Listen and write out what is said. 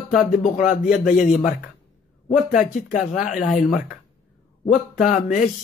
Wataa dimuqraadiyaddayadii marka, wataa jidkaan raaci lahayn marka, wataa meeshii.